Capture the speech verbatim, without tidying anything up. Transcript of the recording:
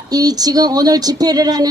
이 지금 오늘 집회를 하는.